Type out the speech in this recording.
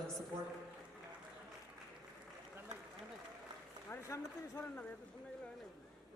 Support. আরে সামনে থেকে সরেন না ভাই, এত সামনে গেলে হয় নাকি?